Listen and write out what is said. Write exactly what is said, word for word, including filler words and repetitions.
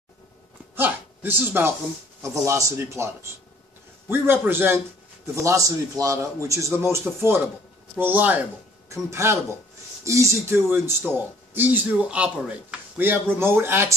Hi, this is Malcolm of Velocity Plotters. We represent the Velocity Plotter, which is the most affordable, reliable, compatible, easy to install, easy to operate. We have remote access.